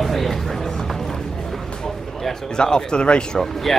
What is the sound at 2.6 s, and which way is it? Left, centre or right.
Speech, left.